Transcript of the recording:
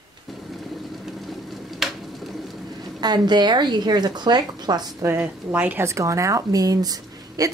And there you hear the click, plus the light has gone out, means it's